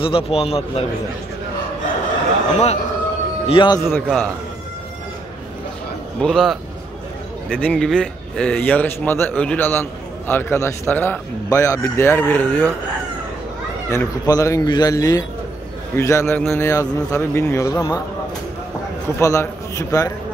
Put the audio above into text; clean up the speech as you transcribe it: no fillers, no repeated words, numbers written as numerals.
Da puanlattılar bize. Ama iyi hazırlık ha. Burada dediğim gibi yarışmada ödül alan arkadaşlara bayağı bir değer veriliyor. Yani kupaların güzelliği, üzerlerine ne yazdığını tabi bilmiyoruz ama kupalar süper.